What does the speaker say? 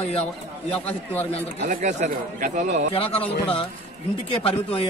ఈ అవకాశం ఇస్తున్నారు మీ అందరికీ. అలాగే సార్, గతంలో క్రీడాకారులు కూడా ఇంటికే పరిమితం అయ్యారు.